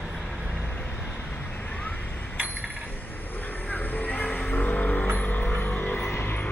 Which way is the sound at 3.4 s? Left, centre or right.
Left.